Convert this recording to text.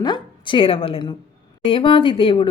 చేరవలెను. దేవాది దేవుడు.